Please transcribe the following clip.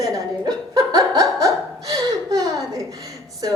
నేను అదే. సో.